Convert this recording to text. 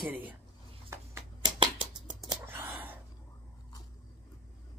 Kitty.